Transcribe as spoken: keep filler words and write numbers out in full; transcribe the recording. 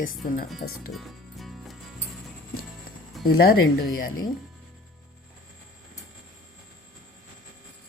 వేస్తున్నా ఫస్ట్. ఇలా రెండు వేయాలి.